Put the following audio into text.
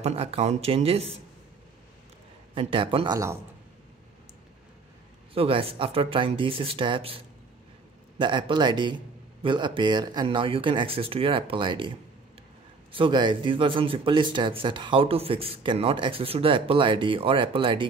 On account changes and tap on allow. So guys, after trying these steps, the Apple ID will appear and now you can access to your Apple ID. So guys, these were some simple steps at how to fix cannot access to the Apple ID or Apple ID.